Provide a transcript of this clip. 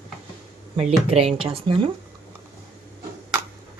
మళ్ళీ గ్రైండ్ చేస్తున్నాను.